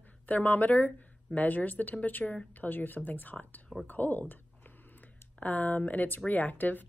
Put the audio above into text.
Thermometer measures the temperature, tells you if something's hot or cold. And it's reactive.